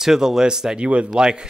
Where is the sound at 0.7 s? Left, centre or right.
Right.